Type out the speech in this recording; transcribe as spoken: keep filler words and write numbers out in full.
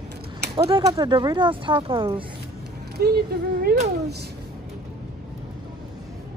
Oh, they got the Doritos tacos. We need the Doritos.